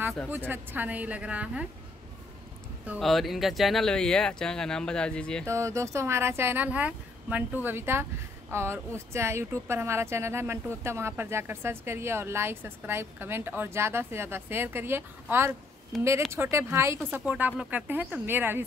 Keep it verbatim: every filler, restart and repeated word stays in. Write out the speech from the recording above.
कुछ अच्छा नहीं लग रहा है। तो और इनका चैनल वही है, चैनल का नाम बता दीजिए। तो दोस्तों हमारा चैनल है मंटू बबीता, और उस यूट्यूब पर हमारा चैनल है मंटू बबीता, वहाँ पर जाकर सर्च करिए और like subscribe comment और ज़्यादा से ज़्यादा शेयर करिए। और मेरे छोटे भाई को सपोर्ट आप लोग करते हैं तो मेरा भी।